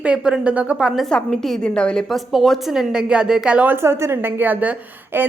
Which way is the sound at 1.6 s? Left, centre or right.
Centre.